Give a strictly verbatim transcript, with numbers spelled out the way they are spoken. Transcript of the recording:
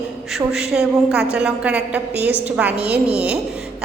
সর্ষে এবং কাঁচা লঙ্কার একটা পেস্ট বানিয়ে নিয়ে।